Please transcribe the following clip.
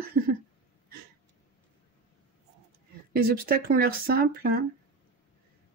Les obstacles ont l'air simples, hein.